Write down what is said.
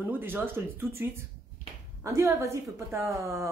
Nous, déjà, je te le dis tout de suite. Elle me dit, ouais, vas-y, fais pas ta.